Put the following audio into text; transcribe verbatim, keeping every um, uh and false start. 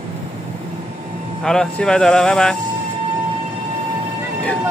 好了，西白走了，拜拜。